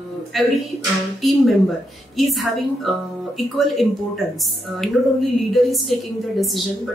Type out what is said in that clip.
Every team member is having equal importance. Not only leader is taking the decision, but